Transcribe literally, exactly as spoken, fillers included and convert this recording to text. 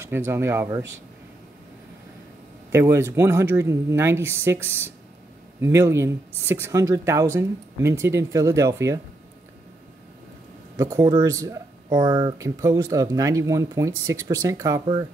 Washington's on the obverse. There was one hundred ninety-six million six hundred thousand minted in Philadelphia. The quarters are composed of ninety-one point six percent copper.